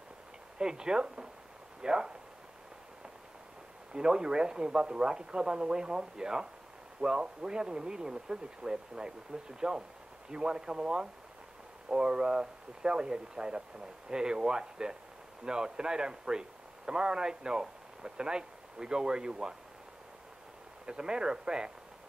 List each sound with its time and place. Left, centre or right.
0.6 s speech: centre
3.9 s speech: centre
20.8 s speech: centre